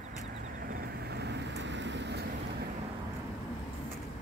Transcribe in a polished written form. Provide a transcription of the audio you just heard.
(no speech)